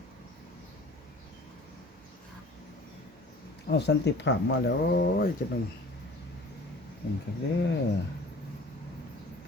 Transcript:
เอาสันติภาพมาแล้วโอ้ยจะเป็น ครับเด้อ